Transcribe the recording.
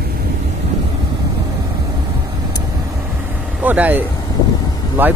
โอ้ได้ 100